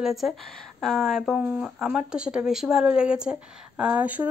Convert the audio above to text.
চলেছে এবং আমার তো সেটা বেশি ভালো লেগেছে। শুধু।